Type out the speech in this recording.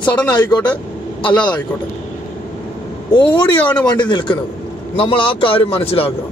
Sudden ആയിക്കോട്ടെ അല്ലാതായിക്കോട്ടെ, ഓടിയാണ് വണ്ടി നിൽക്കുന്നത്. നമ്മൾ ആ കാര്യം മനസ്സിലാക്കുക.